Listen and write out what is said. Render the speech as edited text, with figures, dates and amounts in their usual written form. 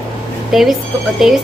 23.